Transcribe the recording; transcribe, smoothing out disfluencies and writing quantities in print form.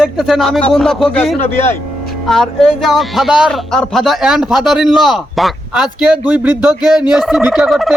দেখতেছেন আমি গোন্দা ফকির, আর এই যে আমার father R father and father in law. আজকে দুই বৃদ্ধকে নিয়ে এসেছি ভিক্ষা করতে।